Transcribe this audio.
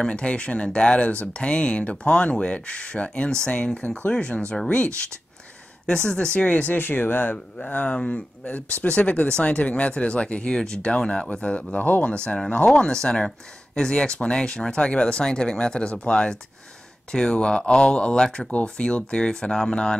Experimentation and data is obtained upon which insane conclusions are reached. This is the serious issue. Specifically, the scientific method is like a huge donut with a hole in the center. And the hole in the center is the explanation. We're talking about the scientific method as applied to all electrical field theory phenomenon.